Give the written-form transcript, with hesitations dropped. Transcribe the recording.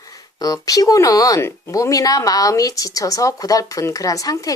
피곤은 몸이나 마음이 지쳐서 고달픈 그런 상태.